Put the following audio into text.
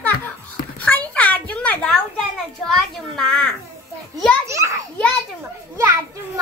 한사 아줌마 나오잖아, 저 아줌마. 이 아줌마, 이 아줌마, 이 아줌마.